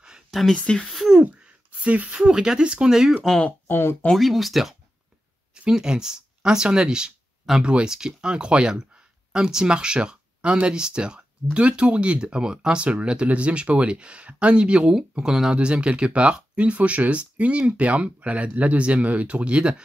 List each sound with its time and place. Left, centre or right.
0.3 s speech: centre
0.6 s speech: left
0.8 s speech: centre
1.4 s a sound: right
2.1 s speech: centre
3.6 s speech: left
4.1 s speech: centre
5.5 s speech: centre
15.5 s speech: right